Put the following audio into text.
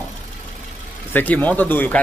Você que monta, Du, e o cara.